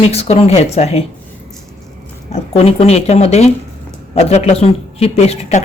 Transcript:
Mix करून घ्यायचं आहे. कोणी कोणी याच्यामध्ये अद्रक लसूणची पेस्ट.